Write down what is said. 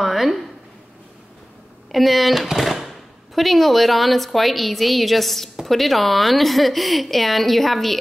On. And then putting the lid on is quite easy. You just put it on and you have the